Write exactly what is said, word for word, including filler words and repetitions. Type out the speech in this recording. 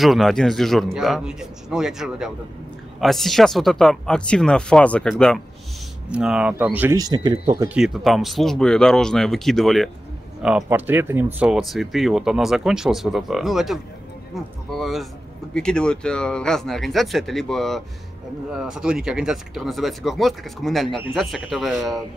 Дежурный, один из дежурных, да? я, Ну, ну, я дежурный, да. Вот. А сейчас вот эта активная фаза, когда а, там жилищник или кто, какие-то там службы дорожные выкидывали а, портреты Немцова, цветы, вот она закончилась вот эта? Ну, это ну, выкидывают разные организации, это либо сотрудники организации, которая называется Гормост, как раз коммунальная организация, которая